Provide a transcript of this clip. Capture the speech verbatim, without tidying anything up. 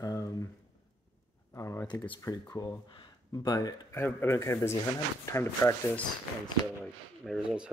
Um, I don't know, I think it's pretty cool. But I have, I've been kind of busy. I haven't had time to practice, and so like my results